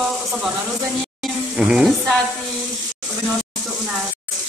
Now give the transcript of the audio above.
Oslavoval narozenin v 50. Objednal to u nás.